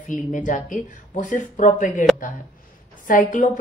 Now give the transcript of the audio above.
में जाके वो सिर्फ प्रोपेगेट होता है। साइक्लो।